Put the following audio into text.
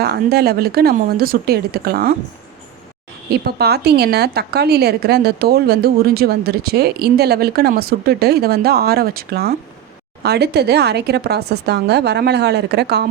அந்த லெவலுக்கு நம்ம வந்து சுட்டு எடுத்துக்கலாம். இப்போ பார்த்தீங்கன்னா தக்காளியில் இருக்கிற அந்த தோல் வந்து உறிஞ்சு வந்துருச்சு. இந்த லெவலுக்கு நம்ம சுட்டுட்டு இதை வந்து ஆற வச்சுக்கலாம். அடுத்தது அரைக்கிற ப்ராசஸ் தாங்க. வரமிளகாயில் இருக்கிற காம்பு.